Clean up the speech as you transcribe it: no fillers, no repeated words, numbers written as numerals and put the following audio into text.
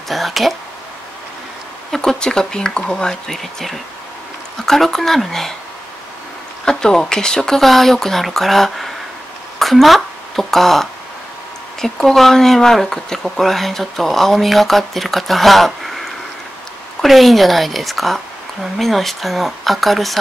ただけで、こっちがピンクホワイト入れてる。明るくなるね。あと血色が良くなるから、クマとか血行がね悪くてここら辺ちょっと青みがかってる方はこれいいんじゃないですか。この目の下の明るさ。